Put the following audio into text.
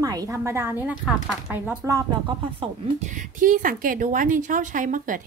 ไหมธรรมดานี่แหละค่ะปักไปรอบๆแล้วก็ผสมที่สังเกตดูว่านินชอบใช้มะเขือ